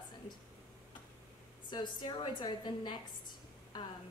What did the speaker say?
So steroids are the next